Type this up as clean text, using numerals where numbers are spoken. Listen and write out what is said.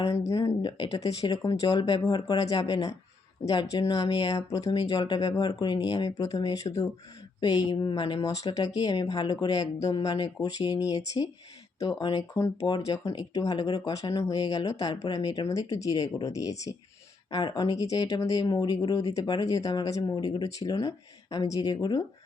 কারণ এটাতে সেরকম জল ব্যবহার করা যাবে না, যার জন্য আমি প্রথমেই জলটা ব্যবহার করিনি। আমি প্রথমে শুধু এই মানে মশলাটাকেই আমি ভালো করে একদম মানে কষিয়ে নিয়েছি। তো অনেকক্ষণ পর যখন একটু ভালো করে কষানো হয়ে গেল, তারপর আমি এটার মধ্যে একটু জিরে গুঁড়ো দিয়েছি। আর অনেকেই চাই এটার মধ্যে মৌরি গুঁড়োও দিতে পারো, যেহেতু আমার কাছে মৌরি গুঁড়ো ছিল না, আমি জিরে গুঁড়ো।